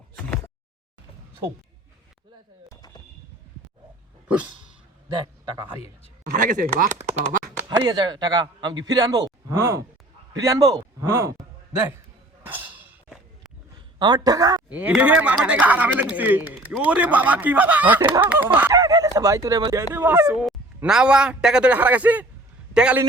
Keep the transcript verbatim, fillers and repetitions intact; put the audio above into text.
So. হুস, দেখ টাকা হারিয়ে গেছে। হারা গেছে, বাহ বাবা বাহ। হারিয়ে যায় টাকা আমি কি ফিরে আনবো? হ্যাঁ। ফিরে আনবো? হ্যাঁ। দেখ আমার টাকা। এ বাবা টাকা হারা ফেলে দিছে। ওরে বাবা কি বাবা। আমার টাকা টাকা গেছে ভাই, তোরে। না বাবা, টাকা তোর হারা গেছে, টাকা।